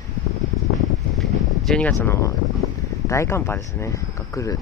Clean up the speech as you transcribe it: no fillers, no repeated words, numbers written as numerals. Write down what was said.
12月の大寒波ですね、が来る。